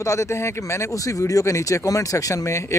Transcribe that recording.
बता देते हैं कि मैंने उसी वीडियो के नीचे कमेंट सेक्शन में एक